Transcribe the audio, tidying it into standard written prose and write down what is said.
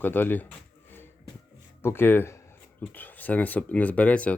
Далі, поки тут все не збереться.